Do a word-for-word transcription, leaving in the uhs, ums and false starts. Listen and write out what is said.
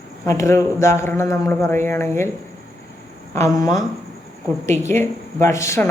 മറ്റൊരു ഉദാഹരണം നമ്മൾ പറയുകയാണെങ്കിൽ, അമ്മ കുട്ടിക്ക് ഭക്ഷണം.